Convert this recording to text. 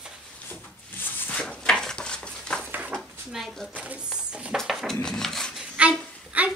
My bubbles. I